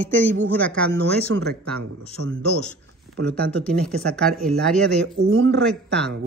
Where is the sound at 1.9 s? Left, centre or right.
Right.